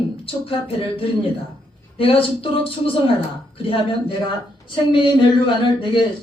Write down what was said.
축하패를 드립니다. 내가 죽도록 충성하라. 그리하면 내가 생명의 면류관을 내게.